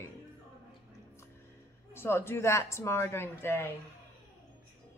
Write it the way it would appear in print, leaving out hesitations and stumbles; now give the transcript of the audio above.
So I'll do that tomorrow during the day.